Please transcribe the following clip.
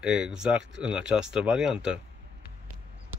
Exact în această variantă.